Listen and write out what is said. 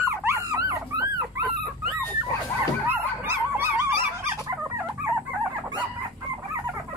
(no speech)